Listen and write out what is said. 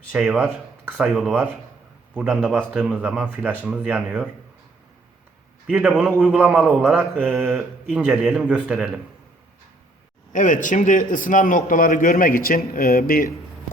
Şey var. Kısa yolu var. Buradan da bastığımız zaman flaşımız yanıyor. Bir de bunu uygulamalı olarak inceleyelim, gösterelim. Evet, şimdi ısınan noktaları görmek için bir